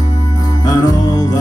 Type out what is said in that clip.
And all.